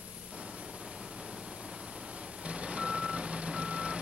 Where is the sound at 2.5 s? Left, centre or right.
Right.